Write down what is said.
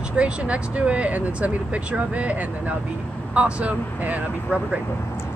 Registration next to it, and then send me the picture of it, and then that'll be awesome, and I'll be forever grateful.